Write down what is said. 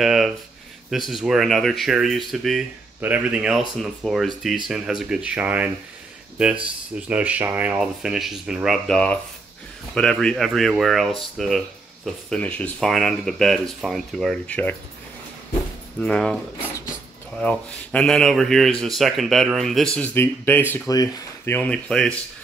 This is where another chair used to be, but everything else on the floor is decent, has a good shine. This, there's no shine, all the finish has been rubbed off, but everywhere else the finish is fine. Under the bed is fine too, I already checked. No, that's just tile. And then over here is the second bedroom. This is basically the only place.